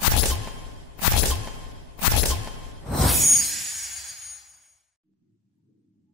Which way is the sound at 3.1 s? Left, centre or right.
Centre.